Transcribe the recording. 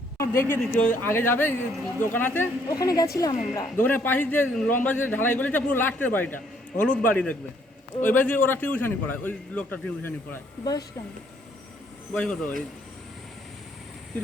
দেখিয়ে দিচ্ছি, ওই আগে যাবে, এই দোকান আছে। ওখানে গেছিলাম আমরা। দোকানের পাশে যে লম্বা যে ঢালাই গলিটা, পুরো লাস্টের বাড়িটা হলুদ বাড়ি দেখবে। ওই বাড়িতে ওরা টিউশনি পড়ায়, ওই লোকটা টিউশনি পড়ায়। বয়স কেমন? বয়স কত ওই?